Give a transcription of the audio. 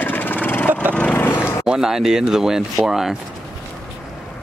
190 into the wind, 4-iron.